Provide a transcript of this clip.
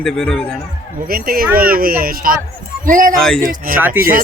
বেরোবে দাঁড়া। ওখান থেকে বোঝা বোঝা সাত। এই যে সাথী।